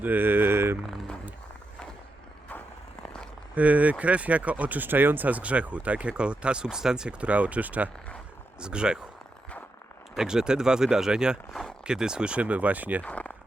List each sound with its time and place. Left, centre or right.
0.0 s a sound: right
3.0 s a sound: left
3.5 s speech: right
4.9 s speech: right
5.3 s speech: right; by 7.2 s centre
7.2 s speech: right
8.6 s speech: right
10.2 s speech: centre; by 13.0 s right
13.0 s speech: left